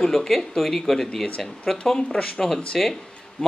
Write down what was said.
গুলোকে তৈরি করে দিয়েছেন। প্রথম প্রশ্ন হচ্ছে,